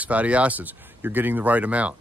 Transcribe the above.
fatty acids. You're getting the right amount.